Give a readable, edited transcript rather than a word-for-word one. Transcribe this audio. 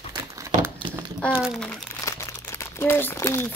Here's the